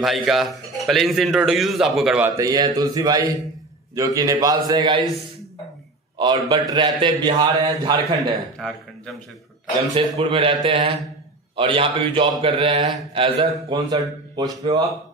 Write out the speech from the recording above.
भाई का पहले इनसे इंट्रोड्यूस आपको करवाते हैं। ये है तुलसी भाई जो कि नेपाल से है गाइस, और बट रहते बिहार है, झारखंड है, झारखंड जमशेदपुर, जमशेदपुर में रहते हैं और यहाँ पे भी जॉब कर रहे हैं। एज अ कौन सा पोस्ट पे हो आप?